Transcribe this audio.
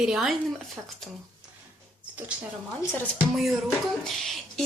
Реальним ефектом. Це точно роман. Зараз помию руку. І